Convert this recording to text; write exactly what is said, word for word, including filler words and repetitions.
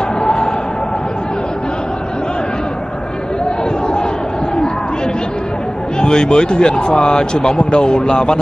Người mới thực hiện pha chuyền bóng bằng đầu là Văn.